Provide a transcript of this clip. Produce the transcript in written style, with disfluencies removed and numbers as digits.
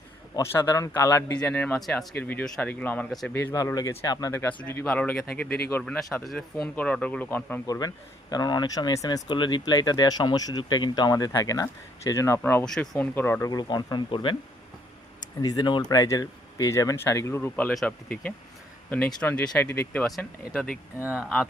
অসাধারণ কালার ডিজাইনের মাঝে আজকের ভিডিও শাড়িগুলো আমার কাছে বেশ ভালো লেগেছে। আপনাদের কাছে যদি ভালো লেগে থাকে, দেরি করবেন না, সাথে সাথে ফোন করে অর্ডারগুলো কনফার্ম করবেন, কারণ অনেক সময় SMS করলে রিপ্লাইটা দেওয়ার সময় সুযোগটা কিন্তু আমাদের থাকে না। সেই জন্য আপনারা অবশ্যই ফোন করে অর্ডারগুলো কনফার্ম করবেন। রিজনেবল প্রাইজের পেয়ে যাবেন শাড়িগুলো রূপালয় শপটি থেকে। তো নেক্সট ওয়ান যে শাড়িটি দেখতে পাচ্ছেন, এটা।